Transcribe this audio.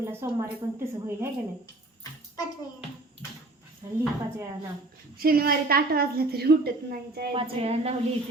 सोमवारी पण तसं होईल, आहे का नाही? पाच वेळा. लिही पाच वेळा नाव. शनिवारी तर 8 वाजला तरी उठत नाही. पाच वेळा नाव लिहायचं.